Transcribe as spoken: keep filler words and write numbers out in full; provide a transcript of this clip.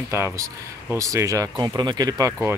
Centavos. Ou seja, comprando aquele pacote.